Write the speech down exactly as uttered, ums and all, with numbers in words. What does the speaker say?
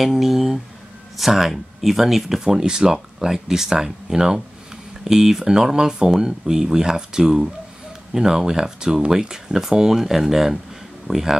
Any time, even if the phone is locked, like this time, you know. If a normal phone, we, we have to, you know, we have to wake the phone, and then we have.